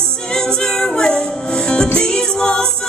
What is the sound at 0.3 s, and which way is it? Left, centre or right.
Music, centre.